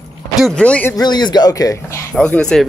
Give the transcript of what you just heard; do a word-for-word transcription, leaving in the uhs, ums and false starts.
Dude, really? It really is. Okay. I was gonna say.